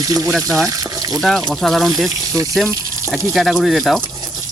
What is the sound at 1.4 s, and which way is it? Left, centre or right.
Speech, centre.